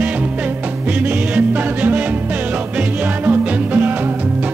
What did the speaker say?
Y mires tardíamente lo que ya no tendrá.